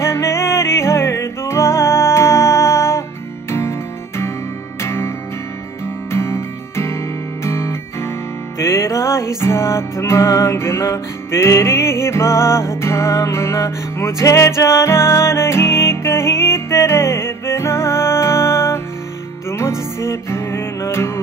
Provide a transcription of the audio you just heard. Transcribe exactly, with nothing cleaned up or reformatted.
है मेरी हर दुआ। तेरा ही साथ मांगना, तेरी ही बाह थामना, मुझे जाना नहीं कहीं तेरे बिना। तू मुझसे फिर न।